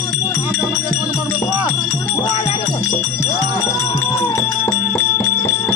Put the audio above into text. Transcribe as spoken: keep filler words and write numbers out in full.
ಮಾಡ್ಬೇಕು.